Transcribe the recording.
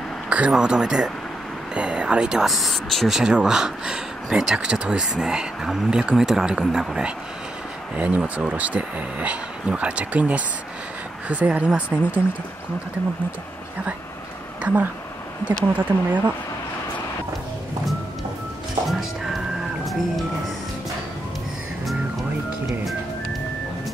車を止めて、歩いてます。駐車場がめちゃくちゃ遠いですね。何百メートル歩くんだこれ。荷物を下ろして、今からチェックインです。風情ありますね。見て見て、この建物見て。やばい、たまらん。見てこの建物やば。着きました。ロビーです。すごい綺麗。